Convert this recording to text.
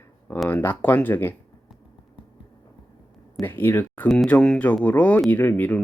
낙관적인, 네, 일을 긍정적으로 일을 미루는.